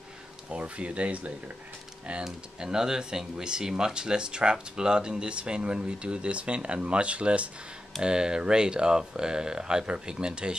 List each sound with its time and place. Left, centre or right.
0.5 s speech: right
2.2 s speech: centre
8.0 s speech: right